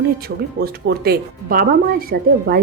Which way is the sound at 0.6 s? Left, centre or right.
Right.